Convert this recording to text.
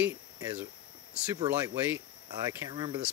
Is super lightweight. I can't remember the